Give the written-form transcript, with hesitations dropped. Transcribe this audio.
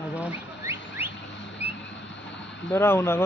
Agon. Bera un agon.